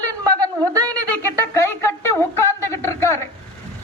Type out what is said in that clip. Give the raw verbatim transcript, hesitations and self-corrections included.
மகன் உதயநிதி கிட்ட கை கட்டி உட்கார்ந்துகிட்டு இருக்காரு.